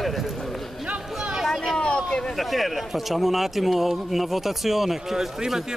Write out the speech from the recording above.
Da terra. Facciamo un attimo una votazione. Prima.